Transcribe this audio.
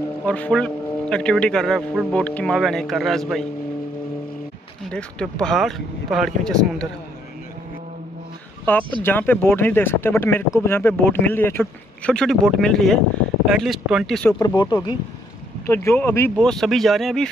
और full activity कर रहा है, फुल बोट की माँ बहनें कर रहा है इस भाई। देख सकते हो पहाड़, पहाड़ के नीचे समुंदर। आप जहाँ पे बोट नहीं देख सकते, बट मेरे को जहाँ पे बोट मिल रही है, छोटी छोटी बोट मिल रही है, एटलीस्ट 20 से ऊपर बोट होगी। तो जो अभी बोट सभी जा रहे हैं अभी।